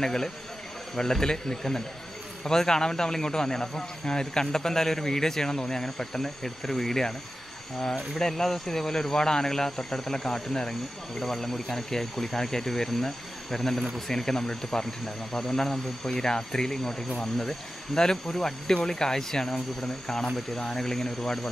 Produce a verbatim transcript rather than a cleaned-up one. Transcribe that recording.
ആനകൾ വെള്ളത്തിൽ നിൽക്കുന്നുണ്ട്. അപ്പോൾ അത് കാണാൻ വേണ്ടി നമ്മളിങ്ങോട്ട് വന്നതാണ്. അപ്പോൾ ഇത് കണ്ടപ്പോൾ എന്തായാലും ഒരു വീഡിയോ ചെയ്യണമെന്ന് തോന്നി. അങ്ങനെ പെട്ടെന്ന് എടുത്തൊരു വീഡിയോ ആണ്. ഇവിടെ എല്ലാ ദിവസവും ഇതേപോലെ ഒരുപാട് ആനകൾ ആ തൊട്ടടുത്തുള്ള കാട്ടിൽ നിന്ന് ഇറങ്ങി ഇവിടെ വെള്ളം കുടിക്കാനൊക്കെ ആയി കുളിക്കാനൊക്കെ ആയിട്ട് വരുന്ന വരുന്നുണ്ടെന്ന് ഹുസൈനൊക്കെ നമ്മളടുത്ത് പറഞ്ഞിട്ടുണ്ടായിരുന്നു. അപ്പോൾ അതുകൊണ്ടാണ് നമ്മളിപ്പോൾ ഈ രാത്രിയിൽ ഇങ്ങോട്ടേക്ക് വന്നത്. എന്തായാലും ഒരു അടിപൊളി കാഴ്ചയാണ് നമുക്ക് ഇവിടെ നിന്ന് കാണാൻ പറ്റിയത്. ആനകളിങ്ങനെ ഒരുപാട്.